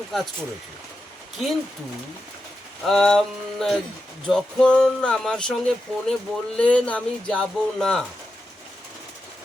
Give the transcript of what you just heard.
কাজ করেছে। কিন্তু যখন আমার সঙ্গে ফোনে বললেন আমি যাব না।